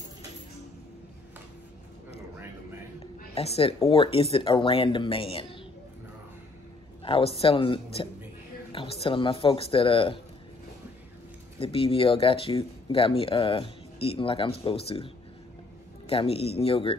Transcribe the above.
Not no random man. I said, or is it a random man? No. I was telling my folks that the BBL got me eating like I'm supposed to. Got me eating yogurt.